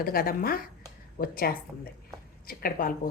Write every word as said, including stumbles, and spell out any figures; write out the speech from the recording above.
కదమ్మా, వచ్చేస్తుంది. చిక్కటి పాలు.